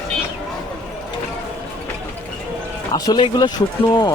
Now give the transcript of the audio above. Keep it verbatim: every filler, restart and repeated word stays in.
আসলে এগুলো শুকনো।